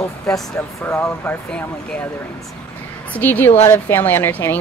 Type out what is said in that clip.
Festive for all of our family gatherings. So do you do a lot of family entertaining?